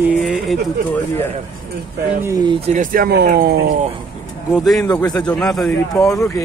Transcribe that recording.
E tutto e via. Quindi ce ne stiamo godendo questa giornata di riposo che